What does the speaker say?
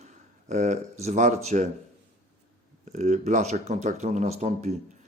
Zwarcie blaszek kontaktronu nastąpi.